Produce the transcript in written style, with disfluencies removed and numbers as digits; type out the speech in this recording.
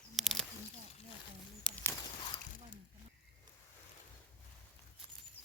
ทำอะไรกินก็แล้วแต่เลยจ้ะ เพราะว่าหนูจะ